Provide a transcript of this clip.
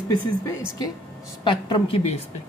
Basis पे, इसके spectrum की बेस पे।